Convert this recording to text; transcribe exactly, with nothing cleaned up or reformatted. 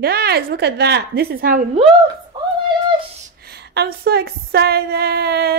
Guys, look at that. This is how it looks. Oh my gosh, I'm so excited.